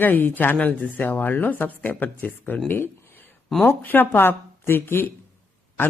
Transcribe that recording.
ఈ ఛానల్ చూసేవాళ్ళు సబ్స్క్రైబ్ చేసుకోండి. మోక్ష ప్రాప్తికి.